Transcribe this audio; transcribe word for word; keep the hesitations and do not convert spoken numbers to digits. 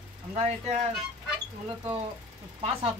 আমরা এটা মূলত পাঁচ হাত।